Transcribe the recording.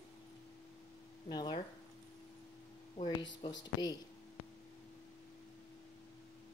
Miller, where are you supposed to be?